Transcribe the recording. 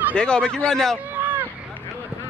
There you go, make you run now.